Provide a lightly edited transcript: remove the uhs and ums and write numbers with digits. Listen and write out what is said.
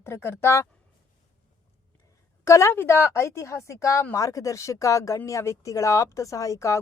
ಪತ್ರಕರ್ತ, ಕಲಾವಿದ, ಐತಿಹಾಸಿಕ ಮಾರ್ಗದರ್ಶಕ, ಗಣ್ಯ ವ್ಯಕ್ತಿಗಳ ಆಪ್ತ ಸಹಾಯಕ.